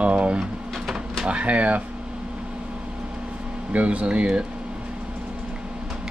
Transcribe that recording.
A half goes in it.